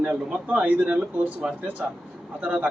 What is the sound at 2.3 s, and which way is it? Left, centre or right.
Speech, right.